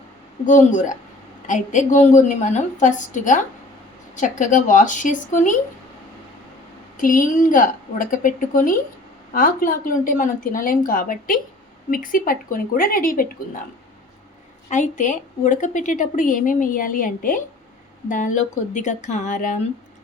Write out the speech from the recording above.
గోంగూర. అయితే గోంగూరని మనం ఫస్ట్గా చక్కగా వాష్ చేసుకొని క్లీన్గా ఉడకపెట్టుకొని, ఆకులు ఆకులు ఉంటే మనం తినలేం కాబట్టి మిక్సీ పట్టుకొని కూడా రెడీ పెట్టుకుందాం. అయితే ఉడకపెట్టేటప్పుడు ఏమేమి వేయాలి అంటే దానిలో కొద్దిగా కారం,